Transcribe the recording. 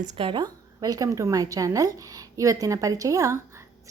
ನಮಸ್ಕಾರ, welcome to my channel. ಇವತ್ತಿನ ಪರಿಚಯ.